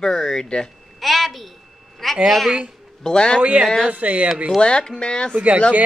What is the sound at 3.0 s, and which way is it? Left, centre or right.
Speech, left.